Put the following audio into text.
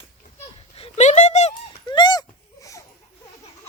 Me, me, me, me.